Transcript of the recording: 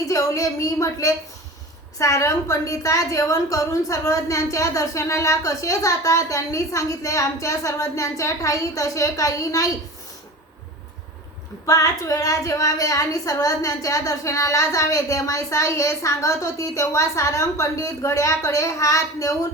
जेवले. मी म्हटले, सारंग पंडिता, जेवण करून सर्वज्ञांच्या दर्शनाला कसे जाता? त्यांनी सांगितले, आमच्या सर्वज्ञांच्या ठाई तसे काही नाही. 5 वेळा जेवावे आणि सर्वज्ञांच्या दर्शनाला जावे. देमायसा हे सांगत होती तेव्हा सारंग पंडित गड्याकडे हात नेऊन.